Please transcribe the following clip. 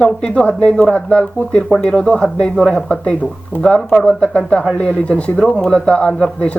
ಹುಟ್ಟಿದ್ದು 1514, ತೀರ್ಕೊಂಡಿರೋದು 1575. ಗಾರ್ಲ್ಪಾಡು ಅಂತಕ್ಕಂಥ ಹಳ್ಳಿಯಲ್ಲಿ ಜನಿಸಿದ್ರು. ಮೂಲತಃ ಆಂಧ್ರ ಪ್ರದೇಶದ.